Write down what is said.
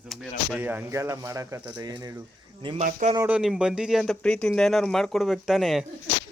ಏ, ಹಂಗೆಲ್ಲ ಮಾಡಕತ್ತದ ಏನ್ ಹೇಳು? ನಿಮ್ಮ ಅಕ್ಕ ನೋಡು, ನಿಮ್ ಬಂದಿದ್ಯಾ ಅಂತ ಪ್ರೀತಿಯಿಂದ ಏನಾದ್ರು ಮಾಡ್ಕೊಡ್ಬೇಕು ತಾನೇ.